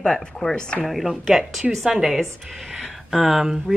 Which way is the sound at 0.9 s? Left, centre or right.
Centre.